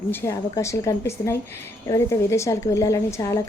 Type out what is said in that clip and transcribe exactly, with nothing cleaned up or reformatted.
అవకాశాలు కనిపిస్తున్నాయి. ఎవరైతే విదేశాలకు వెళ్ళాలని చాలా.